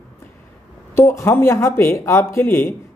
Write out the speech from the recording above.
तो हम यहाँ पे आपके लिए